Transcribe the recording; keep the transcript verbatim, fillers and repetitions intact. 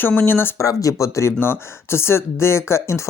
Що мені насправді потрібно, то це деяка інформація.